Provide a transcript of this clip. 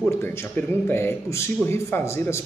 Importante. A pergunta é: é possível refazer as